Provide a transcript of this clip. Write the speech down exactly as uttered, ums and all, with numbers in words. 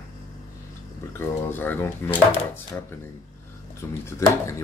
Because I don't know what's happening to me today. And.